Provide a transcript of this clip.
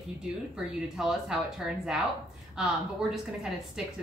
If you do, for you to tell us how it turns out. But we're just going to kind of stick to